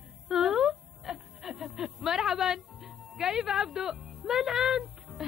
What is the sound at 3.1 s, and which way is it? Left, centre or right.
Speech, centre.